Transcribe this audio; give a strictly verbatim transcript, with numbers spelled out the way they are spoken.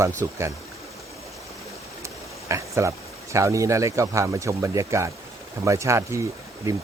ความสุขกัน อ่ะสลับเช้านี้นะเล็กก็พามาชมบรรยากาศธรรมชาติที่ริม